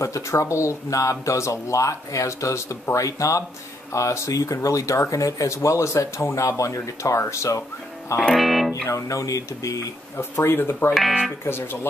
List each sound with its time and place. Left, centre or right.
0.0 s speech: left
8.2 s music: centre
8.8 s speech: left
10.1 s speech: left